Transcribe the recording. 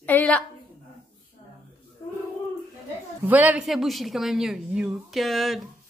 Elle est là. Voilà, avec sa bouche, il est quand même mieux. You can.